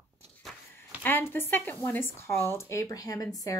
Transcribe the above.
And the second one is called Abraham and Sarah.